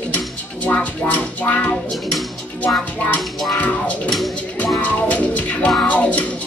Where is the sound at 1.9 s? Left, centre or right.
Centre.